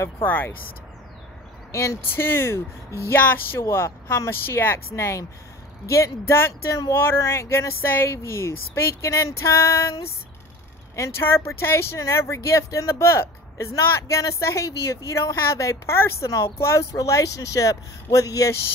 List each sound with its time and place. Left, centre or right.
0.2 s speech: left
1.7 s speech: left
6.3 s speech: left
11.0 s speech: left
16.5 s speech: left
16.9 s speech: left